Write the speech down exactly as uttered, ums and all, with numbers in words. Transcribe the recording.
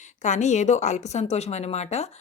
కానీ ఏదో అల్ప సంతోషం అనమాట.